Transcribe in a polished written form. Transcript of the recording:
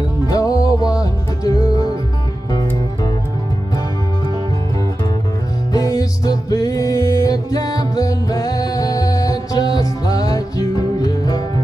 No one could do. He used to be a gambling man just like you, yeah.